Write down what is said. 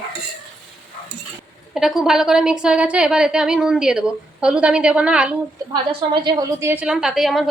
এটা খুব ভালো করে মিক্স হয়ে গেছে। এবার এতে আমি নুন দিয়ে দেবো। হলুদ আমি দেবো না, আলু ভাজার সময় যে হলুদ দিয়েছিলাম তাতেই আমার।